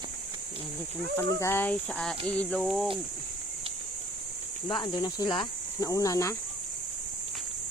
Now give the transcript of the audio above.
Yan, dito na kami guys sa ilog. Ba, ando na sila? Nauna na.